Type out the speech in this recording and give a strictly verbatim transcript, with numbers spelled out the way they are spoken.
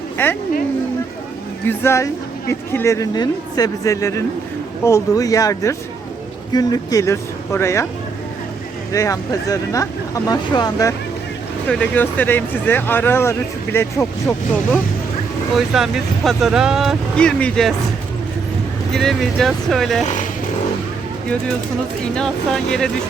En güzel bitkilerinin, sebzelerin olduğu yerdir. Günlük gelir oraya, Reyhan Pazarı'na. Ama şu anda şöyle göstereyim size. Araları bile çok çok dolu. O yüzden biz pazara girmeyeceğiz. Giremeyeceğiz. Şöyle görüyorsunuz, iğne atsan yere düş.